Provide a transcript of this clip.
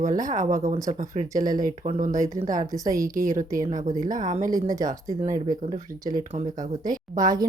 ಆವಾಗ ಒಂದು ಸ್ವಲ್ಪ ಫ್ರಿಡ್ಜಲ್ಲೆಲ್ಲ ಇಟ್ಕೊಂಡು ಒಂದು 5ರಿಂದ 6 ದಿವಸ ಹೀಗೆ ಇರುತ್ತೆ, ಏನಾಗೋದಿಲ್ಲ. ಆಮೇಲೆ ಇನ್ನು ಜಾಸ್ತಿ ದಿನ ಇಡಬೇಕು ಅಂದರೆ ಫ್ರಿಡ್ಜಲ್ಲಿ ಇಟ್ಕೊಬೇಕಾಗುತ್ತೆ. ಬಾಗಿನ.